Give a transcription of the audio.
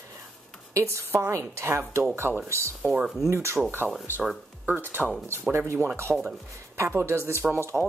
It's fine to have dull colors, or neutral colors, or earth tones, whatever you want to call them. Papo does this for almost all